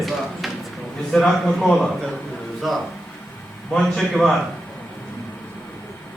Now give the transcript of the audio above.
Місерак Микола. За. Мончик Іван.